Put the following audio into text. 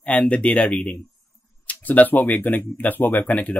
and the data reading. So that's what we've connected.